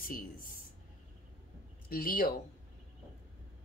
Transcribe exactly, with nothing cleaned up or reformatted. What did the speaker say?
Pisces, Leo.